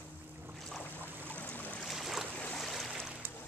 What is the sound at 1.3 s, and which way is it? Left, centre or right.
Boat, left.